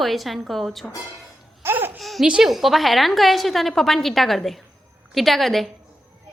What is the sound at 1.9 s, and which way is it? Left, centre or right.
A woman's voice, centre.